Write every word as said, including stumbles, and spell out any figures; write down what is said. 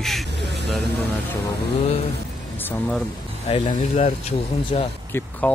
Türklərin dönər kebabıdır. İnsanlar əylənirlər çılğınca. Keep calm.